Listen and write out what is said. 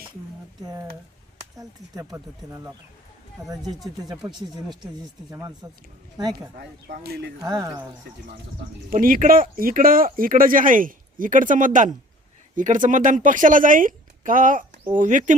मग त्या चालतील त्या पद्धतीनं लोक. आता ज्याची त्याच्या पक्षाची निष्ठा, जीच त्याच्या माणसाचं नाही का? हा. पण इकडं जे आहे, इकडचं मतदान पक्षाला जाईल का व्यक्ती?